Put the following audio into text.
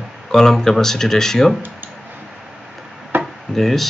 Column capacity ratio, this.